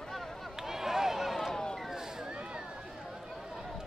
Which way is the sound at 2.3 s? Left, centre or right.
Right.